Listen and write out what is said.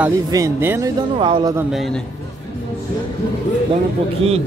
Ali vendendo e dando aula também, né? Dando um pouquinho.